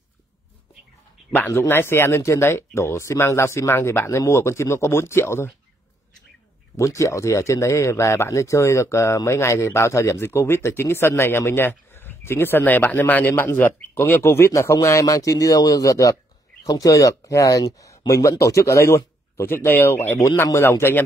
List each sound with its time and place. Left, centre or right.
1.5 s speech: left
6.8 s speech: left
10.1 s speech: left
13.3 s speech: left
13.6 s speech: left
14.5 s speech: left